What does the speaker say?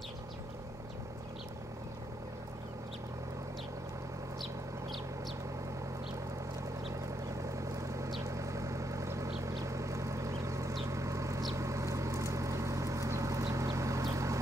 (no speech)